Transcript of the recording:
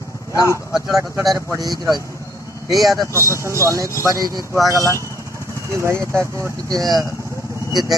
ଅଚଡ଼ା କଚଡ଼ାରେ ପଡ଼ି ହେଇକି ରହିଛି। ସେଇ ଆଡ଼େ ପ୍ରଶାସନକୁ ଅନେକ ବାର କୁହାଗଲା କି ଭାଇ, ଏଟାକୁ ଟିକେ।